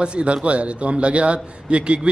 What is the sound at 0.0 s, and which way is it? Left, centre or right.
A man's voice, right.